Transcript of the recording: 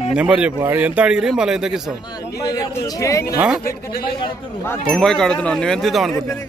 Number చెప్పు. ఎంత అడిగిరి మళ్ళీ ఎంతకి ఇస్తావు? 90కి అడుగుతున్నావు. నువ్వు ఎంత ఇద్దాం అనుకుంటున్నావు?